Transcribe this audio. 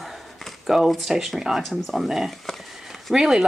gold stationery items on there. Really